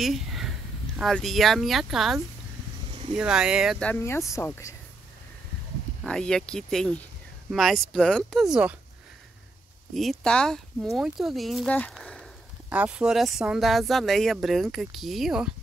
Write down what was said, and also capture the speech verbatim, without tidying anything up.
E ali é a minha casa e lá é da minha sogra. Aí aqui tem mais plantas, ó. E tá muito linda a floração da azaleia branca aqui, ó.